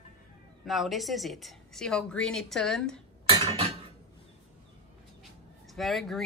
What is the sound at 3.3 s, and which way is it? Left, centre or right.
Cutlery, right.